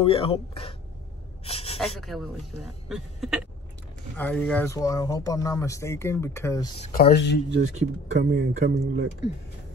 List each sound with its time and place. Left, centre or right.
0.0 s speech: centre
1.4 s a sound: centre
2.0 s speech: centre
6.9 s speech: left
7.6 s speech: centre
8.3 s speech: right